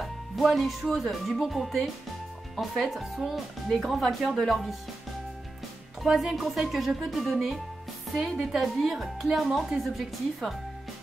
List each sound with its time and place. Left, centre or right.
0.0 s music: centre
0.8 s speech: centre
6.0 s speech: centre